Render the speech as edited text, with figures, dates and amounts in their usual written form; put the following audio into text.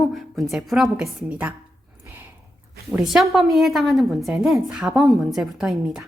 문제 풀어보겠습니다. 우리 시험 범위에 해당하는 문제는 4번 문제부터입니다.